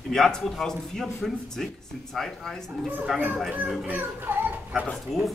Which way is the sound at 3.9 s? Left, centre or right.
Right.